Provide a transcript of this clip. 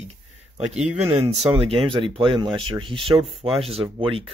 Like, even in some of the games that he played in last year, he showed flashes of what he